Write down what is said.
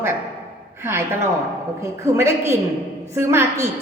แบบหายตลอด โอเค คือไม่ได้กิน ซื้อมากี่